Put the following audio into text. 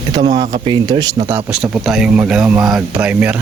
Ito mga ka-painters, natapos na po tayong mag-primer.